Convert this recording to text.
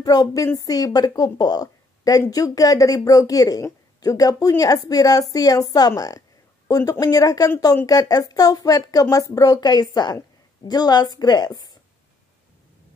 Provinsi berkumpul dan juga dari Bro Giring juga punya aspirasi yang sama untuk menyerahkan tongkat estafet ke Mas Bro Kaesang, jelas Grace.